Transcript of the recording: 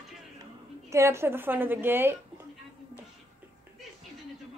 Get up to the front of the gate.